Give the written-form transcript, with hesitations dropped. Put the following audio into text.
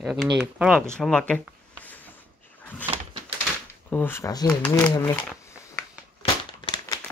Niin, palautuslomake. Tutustutaan siihen myöhemmin.